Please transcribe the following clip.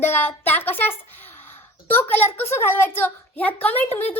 त्या कशा तो कलर कसं घालवायचो ह्या कमेंट मध्ये.